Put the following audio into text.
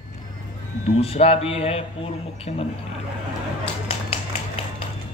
दूसरा भी है पूर्व मुख्यमंत्री।